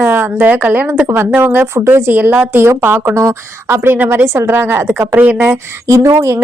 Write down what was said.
அந்த கல்யாணத்துக்கு வந்தவங்க ஃபுட்டேஜ் எல்லாத்தையும் பார்க்கணும் அப்படின்ற மாதிரி சொல்கிறாங்க. அதுக்கப்புறம் என்ன, இன்னும்.